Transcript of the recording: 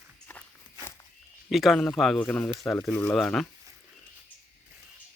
ഈ കാണുന്ന ഭാഗമൊക്കെ നമുക്ക് സ്ഥലത്തിലുള്ളതാണ്.